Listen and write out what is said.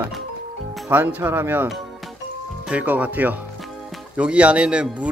관찰하면 될 것 같아요. 여기 안에는.